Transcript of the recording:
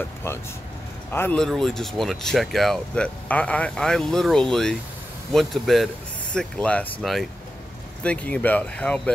Punch. I literally just want to check out that I literally went to bed sick last night thinking about how bad.